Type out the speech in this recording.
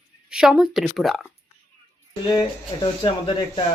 সময় ত্রিপুরা। আসলে এটা হচ্ছে আমাদের একটা।